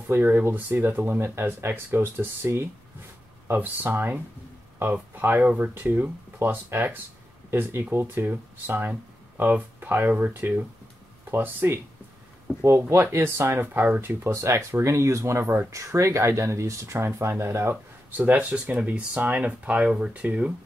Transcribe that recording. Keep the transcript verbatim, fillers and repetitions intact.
Hopefully you're able to see that the limit as x goes to c of sine of pi over two plus x is equal to sine of pi over two plus c. Well, what is sine of pi over two plus x? We're going to use one of our trig identities to try and find that out. So that's just going to be sine of pi over two.